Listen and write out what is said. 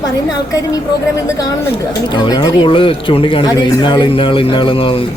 പറയുന്ന ആൾക്കാരും ഈ പ്രോഗ്രാം ഇന്ന് കാണുന്നുണ്ട്. അതെനിക്ക് അവരാണ് കൂടുതൽ ചൂണ്ടിക്കാണിക്കുന്നത്, ഇന്നാൾ ഇന്നാൾ ഇന്നാളെന്ന്.